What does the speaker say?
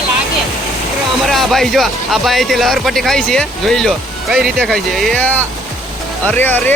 અમારા આ ભાઈ જો, આ ભાઈ અહીંથી લહરપટ્ટી ખાય છે, જોઈ લો કઈ રીતે ખાય છે એ. અરે અરે.